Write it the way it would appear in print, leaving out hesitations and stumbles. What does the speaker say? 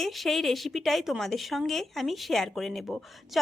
সেই রেসিপিটাই তোমাদের সঙ্গে আমি শেয়ার করে নেব।